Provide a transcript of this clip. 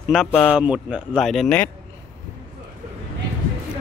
Nắp một dải đèn nét.